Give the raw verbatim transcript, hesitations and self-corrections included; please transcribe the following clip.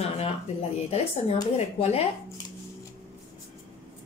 Della dieta. Adesso andiamo a vedere qual è.